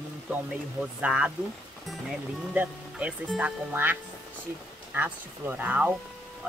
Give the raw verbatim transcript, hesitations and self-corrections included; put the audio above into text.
Num tom meio rosado, né? Linda. Essa está com haste, haste floral.